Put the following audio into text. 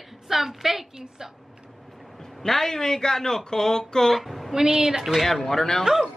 Some baking soda. Now you ain't got no cocoa. We need. Do we add water now? No.